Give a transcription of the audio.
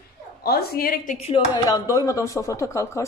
Az yiyerek de kilo ver, yani doymadan sofrada kalkar.